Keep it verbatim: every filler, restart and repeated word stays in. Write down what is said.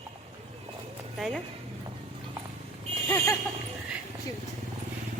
তাই না? কিউট।